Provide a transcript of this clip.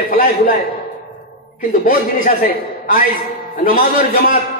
ফলাই ফুলায়। কিন্তু বউত জিনিস আছে, আইজ নমাজর জমাত।